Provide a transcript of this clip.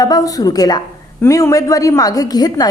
दबाव सुरू केला. मी उमेदवारी मागे घेत नाही.